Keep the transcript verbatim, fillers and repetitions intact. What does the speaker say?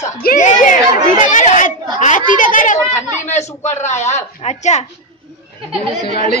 ये ये सीधा करो, हाथ हाथ सीधा करो। तो ठंडी में सुकड़ रहा है यार। अच्छा।